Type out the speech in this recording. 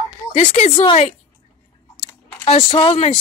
This kid's like as tall as my